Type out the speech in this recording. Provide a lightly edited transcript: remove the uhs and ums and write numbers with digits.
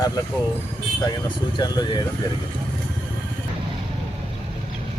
తగిన సూచనలు చేయడం జరిగింది.